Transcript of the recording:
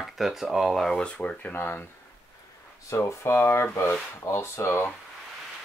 That's all I was working on so far, but also